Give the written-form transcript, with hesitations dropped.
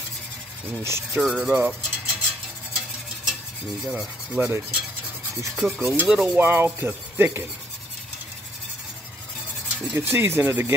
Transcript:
And then stir it up. And you got to let it just cook a little while to thicken. You can season it again.